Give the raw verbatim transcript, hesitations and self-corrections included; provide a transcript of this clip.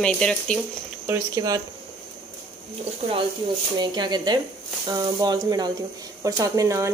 मैं इधर रखती हूँ और उसके बाद उसको डालती हूँ उसमें, क्या कहते हैं, बॉल्स में डालती हूँ और साथ में नान।